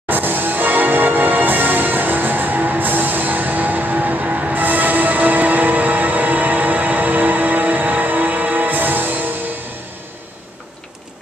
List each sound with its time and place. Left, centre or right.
0.1 s music: right